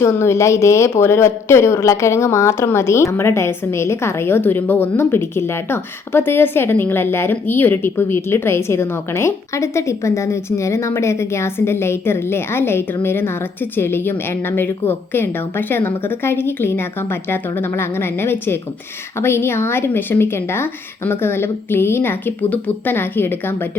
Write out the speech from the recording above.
ഒന്നുമില്ല, ഇതേപോലെ ഒരു ഒറ്റ ഒരു ഉരുളക്കിഴങ്ങ് മാത്രം മതി. നമ്മുടെ ടൈൽസ് മേൽ കറയോ തുരുമ്പോ ഒന്നും പിടിക്കില്ല കേട്ടോ. അപ്പോൾ തീർച്ചയായിട്ടും നിങ്ങളെല്ലാവരും ഈ ഒരു ടിപ്പ് വീട്ടിൽ ട്രൈ ചെയ്ത് നോക്കണേ. അടുത്ത ടിപ്പ് എന്താണെന്ന് വെച്ച് കഴിഞ്ഞാൽ നമ്മുടെയൊക്കെ ഗ്യാസിന്റെ ലൈറ്റർ ഇല്ലേ, ആ ലൈറ്റർ മേൽ നിറച്ച് ചെളിയും എണ്ണമെഴുക്കും ഒക്കെ ഉണ്ടാവും. പക്ഷേ നമുക്കത് കഴുകി ക്ലീൻ ആക്കാൻ പറ്റാത്തതുകൊണ്ട് നമ്മൾ അങ്ങനെ തന്നെ വെച്ചേക്കും. അപ്പോൾ ഇനി ആരും വിഷമിക്കേണ്ട, നമുക്ക് നല്ല ക്ലീനാക്കി പുതു പുത്തനാക്കി എടുക്കാൻ പറ്റും.